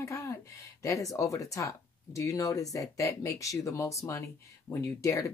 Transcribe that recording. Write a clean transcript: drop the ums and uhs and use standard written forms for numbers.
My God, that is over the top. Do you notice that that makes you the most money when you dare to